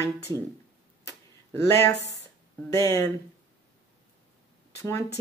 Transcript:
19. Less than 20.